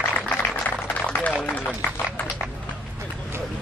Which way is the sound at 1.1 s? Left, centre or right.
Left.